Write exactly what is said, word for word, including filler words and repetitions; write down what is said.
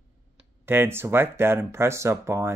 Then select that and press up on.